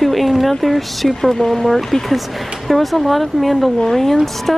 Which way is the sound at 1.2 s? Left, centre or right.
Centre.